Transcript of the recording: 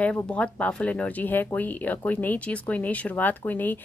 वो बहुत powerful energy है। कोई नई चीज़, कोई नई शुरुआत, कोई नई।